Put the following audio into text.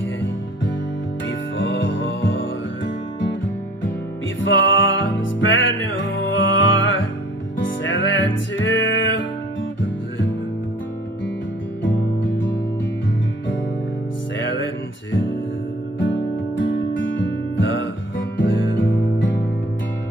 Came before this brand new war, sailing to the blue, sailing to the blue.